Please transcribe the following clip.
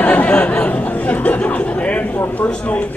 And for personal